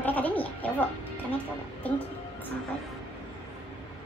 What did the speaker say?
Pra academia, eu vou. Prometo que eu vou. Tem que ir. Só não foi.